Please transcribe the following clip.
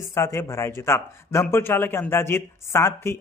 સાથે ભરાઈ જતા ડમ્પર ચાલકે અંદાજિત 7થી